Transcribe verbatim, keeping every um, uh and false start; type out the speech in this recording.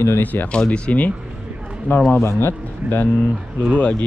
Indonesia. Kalau di sini normal banget dan Lulu lagi.